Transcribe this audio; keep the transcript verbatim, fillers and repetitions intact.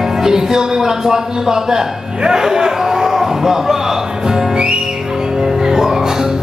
Can you feel me when I'm talking to you about that? Yeah! Well.